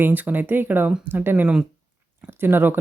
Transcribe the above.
వేయించుకొని అయితే ఇక్కడ అంటే నేను చిన్న రోకలు.